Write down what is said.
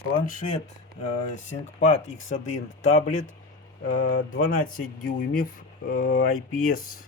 Планшет ThinkPad X1 Tablet, 12 дюймів, IPS.